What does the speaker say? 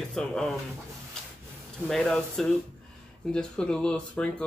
Get some tomato soup and just put a little sprinkle.